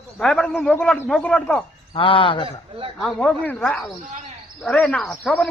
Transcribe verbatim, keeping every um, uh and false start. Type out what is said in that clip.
భయపడకు, నువ్వు మోకులు పట్టుకో, మోకులు పట్టుకో. ఆ, గట్లా. ఆ మోకులు రా. అరే నా శోభ.